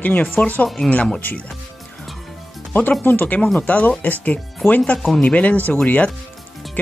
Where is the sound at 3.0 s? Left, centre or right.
Left.